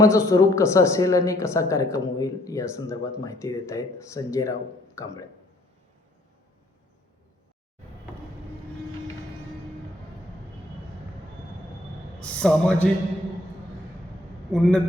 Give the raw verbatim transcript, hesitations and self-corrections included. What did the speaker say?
कार्यक्रमाचं स्वरूप कसं असेल आणि कसा कार्यक्रम होईल या संदर्भात माहिती देत आहेत संजयराव कांबळे. सामाजिक उन्नती.